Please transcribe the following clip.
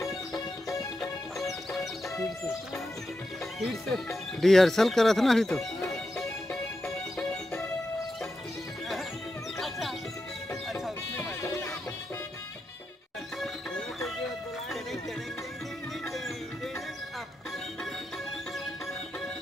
फिर से। रिहर्सल करत ना अभी तो। अच्छा।